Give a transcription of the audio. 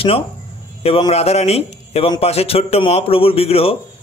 এবং রাধারানী এবং পাশে ছোট্ট মহাপ্রভুর বিগ্রহ।